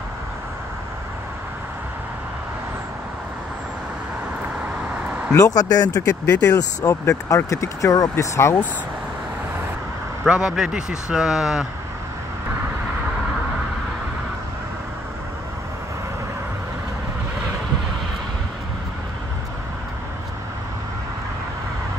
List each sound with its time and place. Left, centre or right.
5.3 s speech: left
10.2 s speech: centre